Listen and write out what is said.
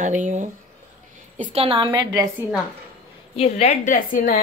रही हूँ। इसका नाम है ड्रेसिना। ये रेड ड्रेसिना है।